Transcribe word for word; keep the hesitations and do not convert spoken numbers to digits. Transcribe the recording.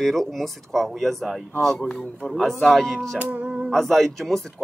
Rero umunsi twahuye azayirya. Ntabwo yumva rwose. Azayirya, azayirya umunsi.